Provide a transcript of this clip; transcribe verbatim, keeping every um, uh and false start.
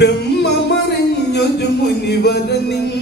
ബ്രഹ്മമറിഞ്ഞൊരു മുനിവര.